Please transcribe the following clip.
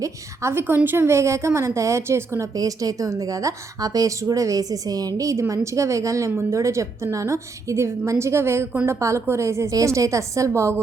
అవి కొంచెం వేగాక మనం తయారు చేసుకున్న పేస్ట్ అయితే ఉంది కదా, ఆ పేస్ట్ కూడా వేసేసేయండి. ఇది మంచిగా వేగాలి, నేను ముందోడే చెప్తున్నాను. ఇది మంచిగా వేగకుండా పాలకూర వేసేసి టేస్ట్ అయితే అస్సలు బాగోదు.